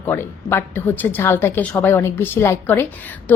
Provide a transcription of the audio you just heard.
করে, বাট হচ্ছে ঝালটাকে সবাই অনেক বেশি লাইক করে। তো।